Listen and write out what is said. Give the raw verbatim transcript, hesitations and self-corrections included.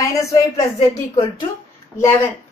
Minus y plus z equal to eleven.